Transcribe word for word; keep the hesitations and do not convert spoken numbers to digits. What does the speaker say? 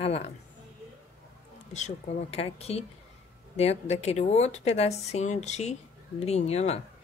Ah lá. Deixa eu colocar aqui dentro daquele outro pedacinho de linha lá.